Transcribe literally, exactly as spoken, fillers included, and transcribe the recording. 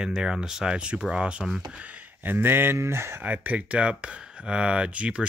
In there on the side, super awesome. And then I picked up uh, Jeepers.